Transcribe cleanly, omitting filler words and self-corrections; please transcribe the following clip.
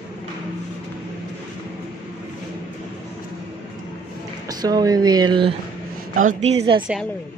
So we will, oh, this is a celery.